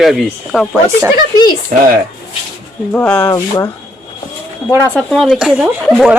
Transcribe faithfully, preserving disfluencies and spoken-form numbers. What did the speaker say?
Piece. ক পয়সা? টাকা পিস। হ্যাঁ। বাবা। বড় সব তোমার দেখিয়ে দাও। বড়।